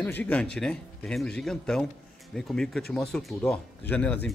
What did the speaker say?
Terreno gigante, né? Terreno gigantão. Vem comigo que eu te mostro tudo, ó. Janelas em